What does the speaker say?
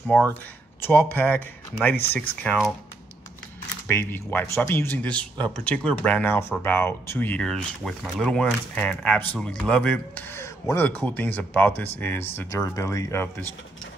Mark 12 pack, 96 count baby wipe. So I've been using this particular brand now for about 2 years with my little ones and absolutely love it. One of the cool things about this is the durability of this.